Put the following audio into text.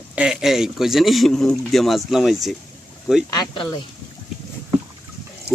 এই কই জানি মুখ দিয়ে মাছ নামাইছে কই। একটা লই।